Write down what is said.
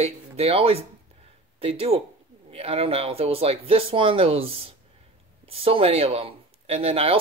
They do, I don't know, there was like this one, there was so many of them. And then I